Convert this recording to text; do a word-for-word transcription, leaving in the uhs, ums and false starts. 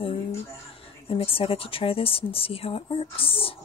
I'm excited to try this and see how it works.